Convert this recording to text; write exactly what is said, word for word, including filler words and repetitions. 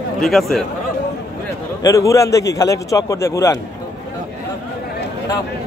ঠিক আছে, একটু ঘুরান দেখি, খালি একটু চক্কর দিয়ে ঘুরান।